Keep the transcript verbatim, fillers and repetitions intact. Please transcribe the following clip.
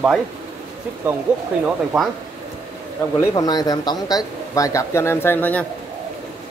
Bảy ship toàn quốc khi nổ tài khoản. Trong clip hôm nay thì em tổng cái vài cặp cho anh em xem thôi nha.